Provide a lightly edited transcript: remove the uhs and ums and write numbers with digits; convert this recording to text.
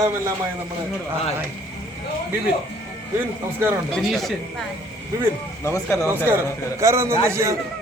എല്ലാമായി നമ്മുടെ ബിബിൻ, ബിബിൻ നമസ്കാരമുണ്ട്. ബിബിൻ. നമസ്കാരം. നമസ്കാരം. കാരണം എന്താണെന്ന് വെച്ചാൽ